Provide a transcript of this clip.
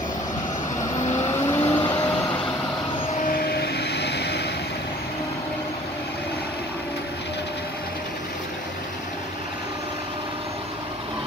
(no speech)